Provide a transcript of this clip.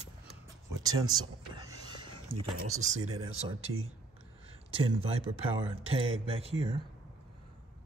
For 10 cylinder. You can also see that SRT 10 Viper Power tag back here.